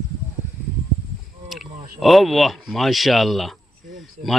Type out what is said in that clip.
ओ वाह, माशाअल्लाह।